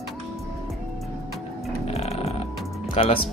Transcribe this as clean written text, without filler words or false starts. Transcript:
Color.